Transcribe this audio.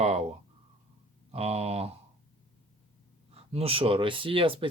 Ну що, Росія.